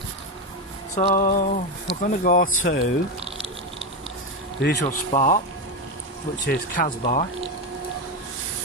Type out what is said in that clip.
So we're going to go to the usual spot, which is Casbah.